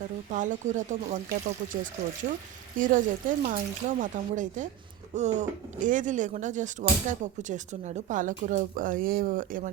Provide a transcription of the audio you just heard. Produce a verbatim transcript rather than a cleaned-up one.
పాలకూరతో వంకాయ పప్పు చేసుకోవచ్చు. ఈరోజైతే మా ఇంట్లో మా తమ్ముడైతే ఏది లేకుండా జస్ట్ వంకాయ పప్పు చేస్తున్నాడు. పాలకూర ఏ ఏమంటారు.